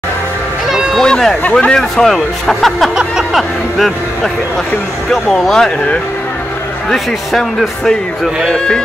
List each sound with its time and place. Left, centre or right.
0.9 s a sound: centre
1.4 s speech: left
1.8 s speech: centre
6.9 s speech: centre